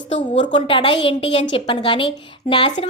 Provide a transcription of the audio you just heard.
ఊరుకుంటాడా ఏంటి అని చెప్పాను. కానీ నాశనం.